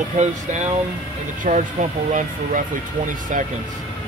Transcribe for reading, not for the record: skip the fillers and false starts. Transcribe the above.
Coast down, and the charge pump will run for roughly 20 seconds.